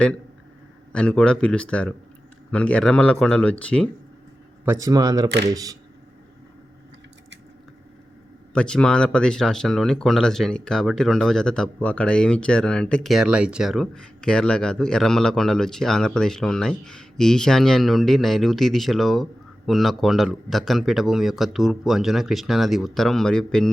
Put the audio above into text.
అని కూడా పిలుస్తారు. మనకి ఎర్రమల్ల కొండలు వచ్చి పశ్చిమ ఆంధ్రప్రదేశ్ రాష్ట్రంలోని కొండల శ్రేణి. కాబట్టి రెండవ జత తప్పు. అక్కడ ఏమి ఇచ్చారు అంటే కేరళ ఇచ్చారు. కేరళ కాదు, ఎర్రమల్ల కొండలు వచ్చి ఆంధ్రప్రదేశ్లో ఉన్నాయి. ఈశాన్యం నుండి నైరుతి దిశలో ఉన్న కొండలు. దక్కన్ పీఠభూమి యొక్క తూర్పు అంచున కృష్ణానది ఉత్తరం మరియు.